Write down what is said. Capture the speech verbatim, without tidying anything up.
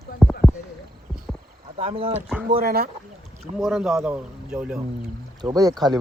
आता आम्ही जाणार चिंबोर आहे ना, चिंबोरन जाऊ आता जेवलो. तो बघ एक खाली.